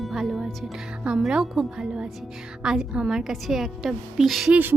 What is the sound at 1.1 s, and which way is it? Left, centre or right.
A woman's voice, centre.